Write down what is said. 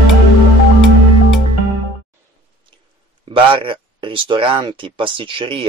Bar, ristoranti, pasticcerie,